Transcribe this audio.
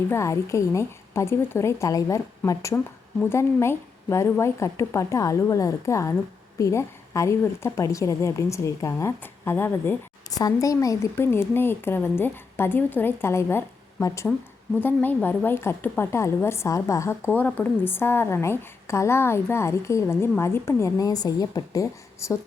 அறிக்கையினை பதிவுத்துறை தலைவர் மற்றும் முதன்மை வருவாய் கட்டுப்பாட்டு அலுவலருக்கு அனுப்பிட அறிவுறுத்தப்படுகிறது அப்படின்னு சொல்லியிருக்காங்க. அதாவது சந்தை மதிப்பு நிர்ணயிக்கிற வந்து பதிவுத்துறை தலைவர் மற்றும் முதன்மை வருவாய் கட்டுப்பாட்டு அலுவலர் சார்பாக கோரப்படும் விசாரணை கள ஆய்வு அறிக்கையில் வந்து மதிப்பு நிர்ணயம் செய்யப்பட்டு சொத்து.